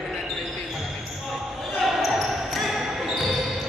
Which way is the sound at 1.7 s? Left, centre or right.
Centre.